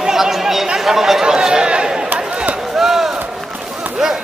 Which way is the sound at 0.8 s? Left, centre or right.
Centre.